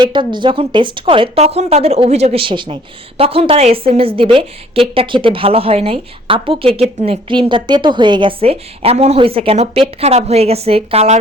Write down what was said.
কেকটা যখন টেস্ট করে তখন তাদের অভিযোগের শেষ নাই। তখন তারা SMS দিবে কেকটা খেতে ভালো হয় নাই, আপু কেকের ক্রিমটা তেতো হয়ে গেছে, এমন হয়েছে কেন, পেট খারাপ হয়ে গেছে, কালার।